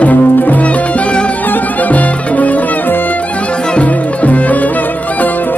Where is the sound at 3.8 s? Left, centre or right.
Left.